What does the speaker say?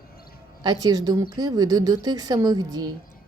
А ті ж думки ведуть до тих самих дій.